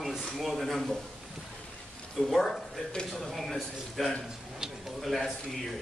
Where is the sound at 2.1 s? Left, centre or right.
Centre.